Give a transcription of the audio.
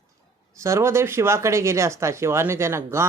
सर्व देव शिवाकडे गेले असता शिवाने त्यांना.